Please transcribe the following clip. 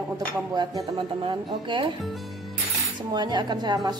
Untuk membuatnya teman-teman. Oke, semuanya akan saya masukkan.